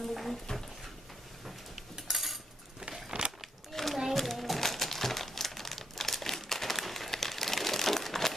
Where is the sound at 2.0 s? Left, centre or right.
Centre.